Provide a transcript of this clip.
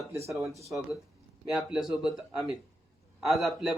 आपले सर्वांचे स्वागत. मी आपल्यासोबत अमित. आज आपल्या.